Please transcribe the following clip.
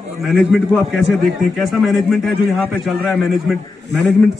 Management को आप कैसे देखते हैं? कैसा मैनेजमेंट है जो यहाँ पे चल रहा है? मैनेजमेंट।